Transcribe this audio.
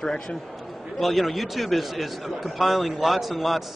Direction? Well, you know, YouTube is compiling lots and lots.